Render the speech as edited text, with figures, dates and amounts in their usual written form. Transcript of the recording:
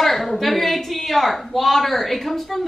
W-A-T-E-R. Water. It comes from